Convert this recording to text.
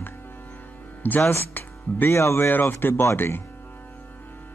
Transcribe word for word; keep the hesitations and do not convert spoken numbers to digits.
Just be aware of the body.